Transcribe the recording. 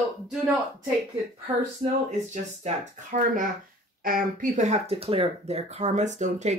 Do not take it personal. It's just that karma, people have to clear their karmas. Don't take